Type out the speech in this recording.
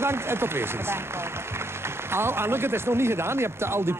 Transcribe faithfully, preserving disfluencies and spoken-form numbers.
Bedankt en tot weerziens. Bedankt, Walter. Oh, Anneke, het is nog niet gedaan. Je hebt al die